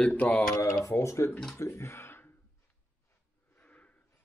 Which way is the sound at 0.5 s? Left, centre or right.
Left.